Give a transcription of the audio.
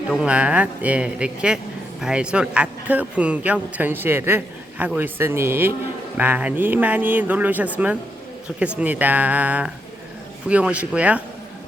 동안 이렇게 바이솔 아트 풍경 전시회를 하고 있으니 많이 많이 놀러 오셨으면 좋겠습니다. 구경 오시고요.